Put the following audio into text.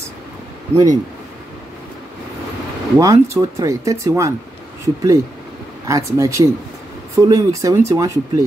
Winning. 1, 2, 3, 31 should play at Machine. Following week, 71 should play.